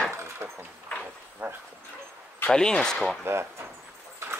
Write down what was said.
Как он, наш-то? Калининского? Да.